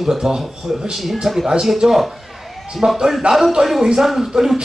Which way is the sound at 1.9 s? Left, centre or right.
Centre.